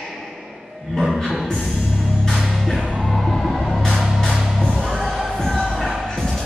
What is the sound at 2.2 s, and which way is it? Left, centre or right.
Music, centre.